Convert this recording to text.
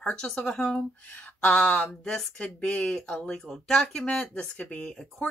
purchase of a home. This could be a legal document. This could be a court